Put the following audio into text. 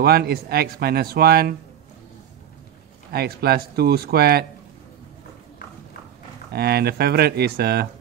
One is x minus 1, x plus 2 squared, and the favorite is